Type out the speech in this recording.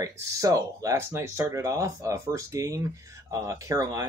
So last night started off, first game, Carolina.